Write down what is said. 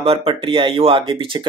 बार पटरी आएगी वो आगे पीछे।